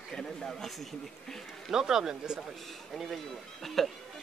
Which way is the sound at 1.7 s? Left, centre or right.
Centre.